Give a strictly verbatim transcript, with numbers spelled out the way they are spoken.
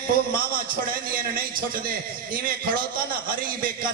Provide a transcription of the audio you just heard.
मावा छुड़ेंदियां नहीं छुटदे। इवें खड़ोता ना गरीब।